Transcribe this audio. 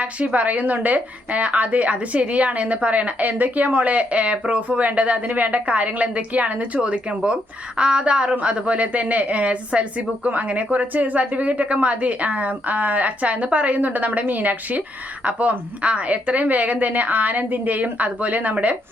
മീനാക്ഷി പറയുന്നുണ്ട്, അത് ശരിയാണ് എന്ന് പറയണം. എന്തൊക്കെയാ മോളെ പ്രൂഫ് വേണ്ടത്, അതിന് വേണ്ട കാര്യങ്ങൾ എന്തൊക്കെയാണെന്ന് ചോദിക്കുമ്പോൾ ആധാറും അതുപോലെ തന്നെ SSLC ബുക്കും അങ്ങനെ കുറച്ച് സർട്ടിഫിക്കറ്റ് ഒക്കെ മതി അച്ഛാ എന്ന് പറയുന്നുണ്ട് നമ്മുടെ മീനാക്ഷി. അപ്പോൾ എത്രയും വേഗം തന്നെ ആനന്ദിന്റെയും അതുപോലെ നമ്മുടെ